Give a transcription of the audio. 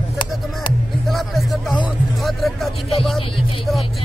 तो मैं इंकलाब पेश करता हूँ। छात्र एकता जिंदाबाद, इंकलाब।